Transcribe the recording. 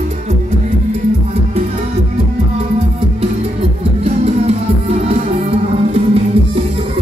จบใจ